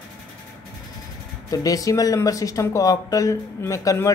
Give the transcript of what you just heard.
तो decimal number system को octal में कन्वर्ट।